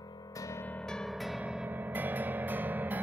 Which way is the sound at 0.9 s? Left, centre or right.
Centre.